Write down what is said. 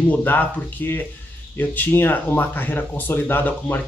Mudar porque eu tinha uma carreira consolidada como